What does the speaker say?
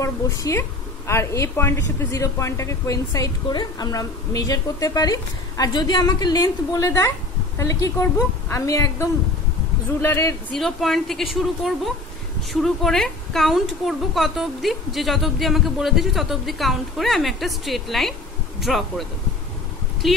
বসিয়ে আর এ পয়েন্টের সাথে জিরো পয়েন্টটাকে কোইনসাইড করে আমরা মেজার করতে পারি। আর যদি আমাকে লেন্থ বলে দেয়, তাহলে কি করব? আমি একদম রুলারের জিরো পয়েন্ট থেকে শুরু করব, শুরু করে কাউন্ট করব কত অবধি, যে যত অবধি আমাকে বলে দিয়েছে তত অবধি কাউন্ট করে আমি একটা straight line draw করে দেবো। ক্লিয়ার?